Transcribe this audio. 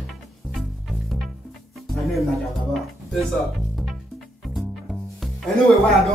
My name na Jagaban. Yes, sir. Anyway, why I don